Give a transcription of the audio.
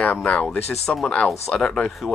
am now. This is someone else. I don't know who